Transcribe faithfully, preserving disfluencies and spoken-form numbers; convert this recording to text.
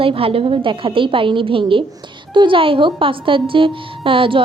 তাই ভালোভাবে দেখাতেই পারিনি ভেঙে। তো যাই হোক, পাস্তার যে জল।